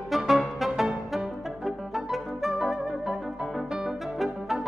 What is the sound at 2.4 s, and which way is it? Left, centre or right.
Music, centre.